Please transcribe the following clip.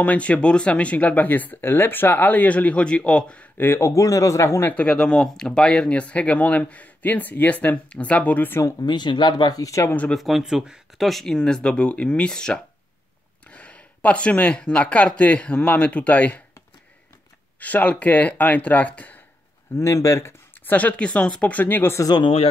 Momencie Borussia Mönchengladbach jest lepsza, ale jeżeli chodzi o ogólny rozrachunek, to wiadomo, Bayern jest hegemonem, więc jestem za Borussią Mönchengladbach i chciałbym, żeby w końcu ktoś inny zdobył mistrza. Patrzymy na karty. Mamy tutaj Schalke, Eintracht, Nürnberg. Saszetki są z poprzedniego sezonu.